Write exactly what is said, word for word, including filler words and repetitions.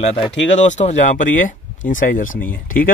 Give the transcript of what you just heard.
कहलाता है। ठीक है दोस्तों, जहां पर ये इंसाइजर्स नहीं है। ठीक है।